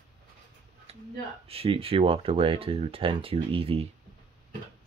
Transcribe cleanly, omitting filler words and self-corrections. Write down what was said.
No. She walked away to tend to Evie.